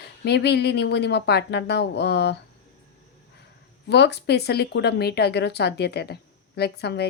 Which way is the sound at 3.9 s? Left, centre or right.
Left.